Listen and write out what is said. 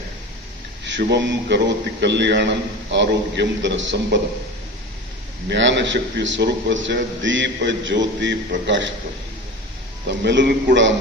ಶುಭಂ ಕರೋತಿ ಕಲ್ಯಾಣಂ ಆರೋಗ್ಯಂ ಧನ ಸಂಪದ ಜ್ಞಾನಶಕ್ತಿ ಸ್ವರೂಪಸ್ಯ ದೀಪ ಜ್ಯೋತಿ ಪ್ರಕಾಶಿತ. ತಮ್ಮೆಲ್ಲರೂ ಕೂಡ.